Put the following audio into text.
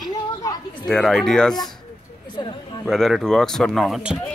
Their ideas, whether it works or not.